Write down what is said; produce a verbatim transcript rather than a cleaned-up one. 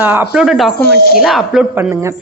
Upload documents கீழே upload பண்ணுங்கள்.